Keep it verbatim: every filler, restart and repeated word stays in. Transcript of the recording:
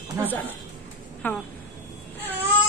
हाँ।